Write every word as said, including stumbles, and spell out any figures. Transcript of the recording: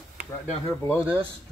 Right down here below this.